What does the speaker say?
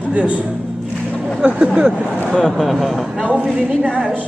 Dus. Nou hoeven jullie niet naar huis.